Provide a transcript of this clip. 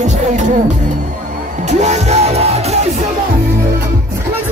Tuende wote sema.